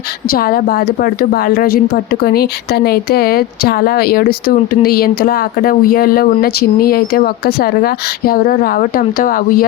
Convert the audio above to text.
చాలా బాధపడుతూ బాలరాజుని పట్టుకొని తనైతే చాలా ఏడుస్తూ ఉంటుంది. ఇంతలో అక్కడ ఉయ్యాల్లో ఉన్న చిన్ని అయితే ఒక్కసారిగా ఎవరో రావటంతో ఆ ఉయ్యాల.